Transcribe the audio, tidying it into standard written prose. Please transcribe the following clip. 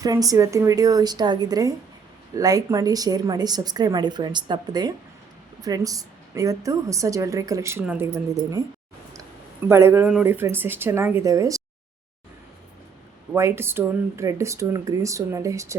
Friends, ಇವತ್ತಿನ video ಇಷ್ಟ ಆಗಿದ್ದರೆ ಲೈಕ್ ಮಾಡಿ, ಶೇರ್ ಮಾಡಿ, ಸಬ್ಸ್ಕ್ರೈಬ್ ಮಾಡಿ ಫ್ರೆಂಡ್ಸ್, ತಪ್ಪದೆ. ಫ್ರೆಂಡ್ಸ್, ಇವತ್ತು ಹೊಸ ಜ್ಯುವೆಲ್ರಿ ಕಲೆಕ್ಷನ್ನೊಂದಿಗೆ ಬಂದಿದ್ದೇನೆ. ಬಳೆಗಳು ನೋಡಿ ಫ್ರೆಂಡ್ಸ್, ಎಷ್ಟು ಚೆನ್ನಾಗಿದ್ದಾವೆ. White stone, red stone, green ಸ್ಟೋನಲ್ಲಿ ಎಷ್ಟು.